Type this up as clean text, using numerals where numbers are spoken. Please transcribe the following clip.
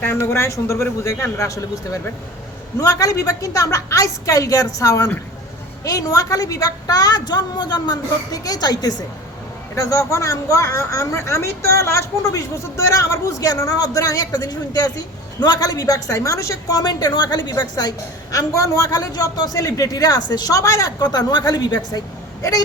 আমরা করে সুন্দর করে বুঝে আমরা আসলে বুঝতে পারবেন। নোয়াখালী বিভাগ কিন্তু আমরা আইসকাইলগার ছাওয়ান। এই নোয়াখালী বিভাগটা জন্ম জন্মান্তর থেকে চাইতেছে। এটা যখন আমি তো লাস্ট 15-20 বছর ধরে আমার বুঝ জ্ঞান না ধরে আমি একটা জিনিস শুনতে আছি, নোয়াখালী বিভাগ চাই। মানুষের কমেন্টে নোয়াখালী বিভাগ চাই। আমগো নোয়াখালীর যত সেলিব্রিটিরা আছে সবাই এক কথা, নোয়াখালী বিভাগ চাই। এটা।